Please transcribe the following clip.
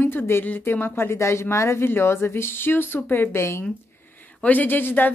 Muito dele, ele tem uma qualidade maravilhosa, vestiu super bem. Hoje é dia de dar